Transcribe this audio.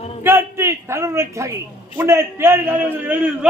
கட்டி தழுவதற்காக உன்னை தேடி நான்.